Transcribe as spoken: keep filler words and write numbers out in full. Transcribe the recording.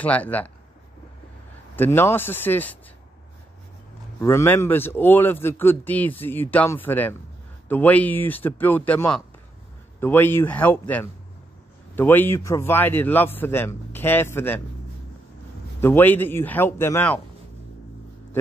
Like that. The narcissist remembers all of the good deeds that you've done for them, the way you used to build them up, the way you helped them, the way you provided love for them, care for them, the way that you helped them out.